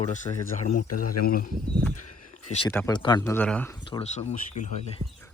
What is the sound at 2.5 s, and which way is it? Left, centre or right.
Speech, centre.